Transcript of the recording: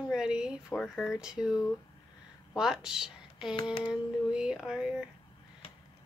Ready for her to watch, and we are.